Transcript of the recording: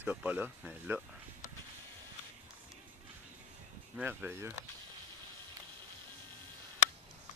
Tout cas, pas là, mais là. Merveilleux.